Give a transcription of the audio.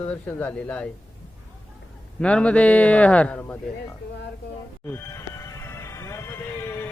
दर्शन झालेलं आहे. नर्मदे हर. नर्मदे हर.